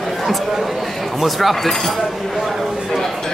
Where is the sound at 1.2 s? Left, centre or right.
Centre.